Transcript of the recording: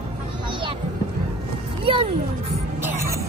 Lions.